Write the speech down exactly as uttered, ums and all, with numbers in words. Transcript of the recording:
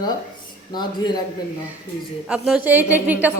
না ধুয়ে রাখবেন না ফ্রিজে। আপনার হচ্ছে এই টেকনিকটা।